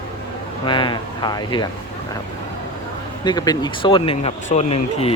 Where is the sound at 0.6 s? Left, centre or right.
Centre.